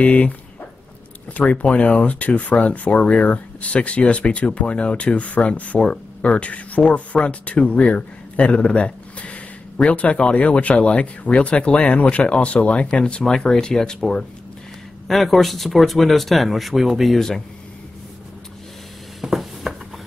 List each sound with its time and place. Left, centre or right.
0.0 s a man's voice: left
15.0 s speech: centre
19.2 s a sound: centre